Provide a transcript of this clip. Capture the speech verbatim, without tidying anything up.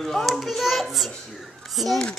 Mm.